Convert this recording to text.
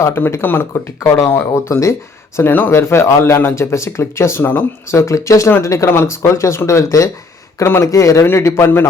ఆటోమేటిక్గా మనకు టిక్ అవడం అవుతుంది. సో నేను verify all land అని చెప్పేసి క్లిక్ చేస్తున్నాను. సో క్లిక్ చేసిన వెంటనే ఇక్కడ మనకు స్క్రోల్ చేసుకుంటూ వెళ్తే ఇక్కడ మనకి రెవెన్యూ డిపార్ట్మెంట్.